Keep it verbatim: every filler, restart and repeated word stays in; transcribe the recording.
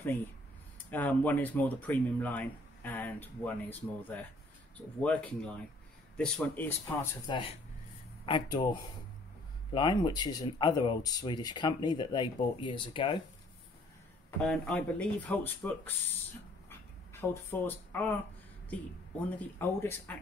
Um, one is more the premium line and one is more their sort of working line. This one is part of their Agdor line, which is another old Swedish company that they bought years ago. And I believe Hults Bruks Hultafors are the one of the oldest.